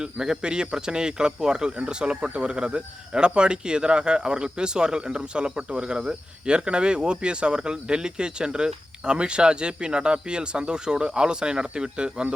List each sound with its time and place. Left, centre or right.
0.0 s speech: centre